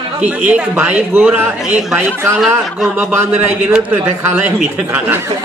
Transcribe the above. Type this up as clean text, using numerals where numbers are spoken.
कि एक भाई गोरा एक भाई काला, गाँव में बांदर आई ना तो थे खाला है मीठे खाला।